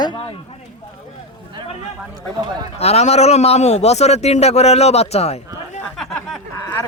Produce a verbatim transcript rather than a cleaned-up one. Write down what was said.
আর আমার হলো মামু, বছরে তিনটা করে হলেও বাচ্চা হয়।